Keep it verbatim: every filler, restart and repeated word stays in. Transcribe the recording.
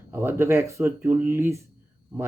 আবার দেখো একশো চল্লিশ।